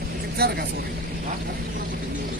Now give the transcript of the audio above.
Kejar gak sore? Hah?